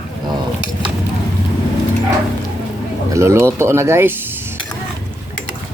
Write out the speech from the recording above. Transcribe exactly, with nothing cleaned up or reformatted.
Oh. Naluluto na, guys.